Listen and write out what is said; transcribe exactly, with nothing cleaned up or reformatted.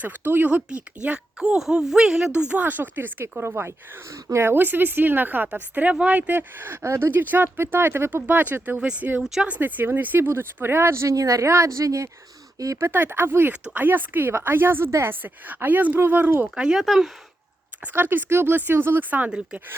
Хто його пік, якого вигляду ваш охтирський коровай? Е, Ось весільна хата, встрявайте е, до дівчат, питайте, ви побачите у вес- е, учасниці, вони всі будуть споряджені, наряджені. І питайте, а ви хто? А я з Києва, а я з Одеси, а я з Броварок, а я там з Харківської області, з Олександрівки.